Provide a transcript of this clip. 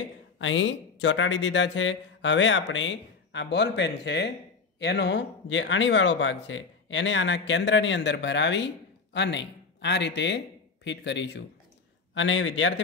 અહીં ચોંટાડી દીધા છે. હવે આપણે આ બોલ પેન છે એનો જે અણીવાળો ભાગ છે એને આના કેન્દ્રની અંદર ભરાવી અને આ રીતે ફિટ કરીશું. અને વિદ્યાર્થી